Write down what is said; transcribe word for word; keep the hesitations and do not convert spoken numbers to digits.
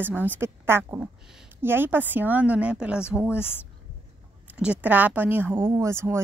É um espetáculo. E aí passeando, né, pelas ruas de Trapani, ruas, ruas.